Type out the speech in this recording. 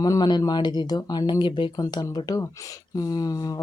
ಅಮ್ಮನ ಮನೇಲಿ ಮಾಡಿದ್ದಿದ್ದು, ಅಣ್ಣಂಗೆ ಬೇಕು ಅಂತ ಅಂದ್ಬಿಟ್ಟು.